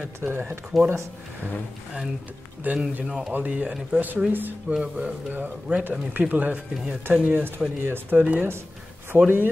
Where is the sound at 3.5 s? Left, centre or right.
Right.